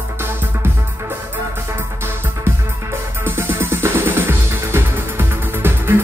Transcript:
(no speech)